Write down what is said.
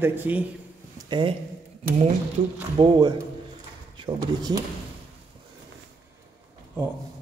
Aqui é muito boa. Deixa eu abrir aqui. Ó,